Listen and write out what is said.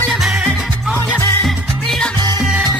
Óyeme, óyeme, mírame.